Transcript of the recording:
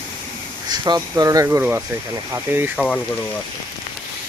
সব ধরনের গরু আছে এখানে, হাতেই সমান গরু আছে।